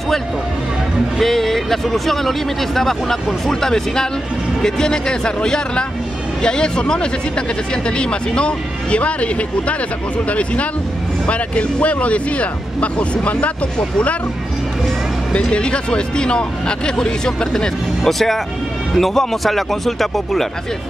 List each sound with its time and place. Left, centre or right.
1.2 s speech: centre; by 13.5 s left
15.3 s speech: left
18.0 s speech: centre